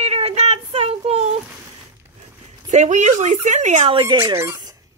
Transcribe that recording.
That's so cool. Say, we usually send the alligators.